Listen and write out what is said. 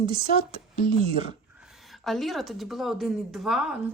70 лір. А ліра тоді була 1,2. Ну,